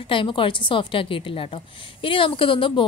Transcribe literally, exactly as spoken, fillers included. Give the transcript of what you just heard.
Time കുഴച്ച് soft ആക്കിയിട്ടില്ല കേട്ടോ. ഇനി നമുക്കിതൊന്ന്